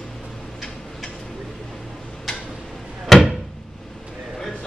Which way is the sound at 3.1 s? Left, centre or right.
Centre.